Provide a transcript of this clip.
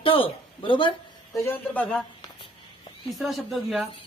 बरोबर. त्याच्यानंतर बघा, तिसरा शब्द घेऊया.